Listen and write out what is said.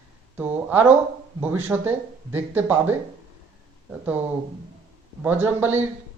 তো আরও ভবিষ্যতে দেখতে পাবে। তো বজরংবলীর।